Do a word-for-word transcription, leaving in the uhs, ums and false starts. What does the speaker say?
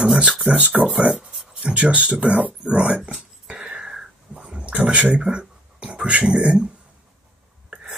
And that's, that's got that just about right. Colour shaper, pushing it in.